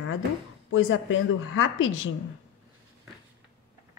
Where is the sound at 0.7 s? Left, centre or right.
Left.